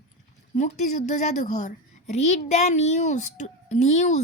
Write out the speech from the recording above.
মুক্তিযুদ্ধ জাদুঘর। Read the news.